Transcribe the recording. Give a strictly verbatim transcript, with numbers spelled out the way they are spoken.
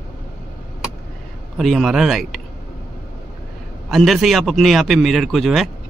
और ये हमारा राइट। अंदर से ही आप अपने यहाँ पे मिरर को जो है।